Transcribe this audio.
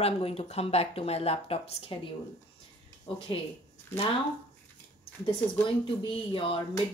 I'm going to come back to my laptop schedule. Okay, now this is going to be your mid.